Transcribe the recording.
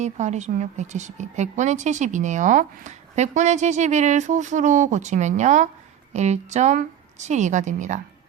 8, 26, 172. 100분의 72네요. 100분의 72를 소수로 고치면요. 1.72가 됩니다.